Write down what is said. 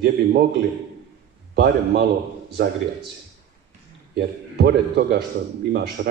Gdje bi mogli barem malo zagrijati se. Jer pored toga što imaš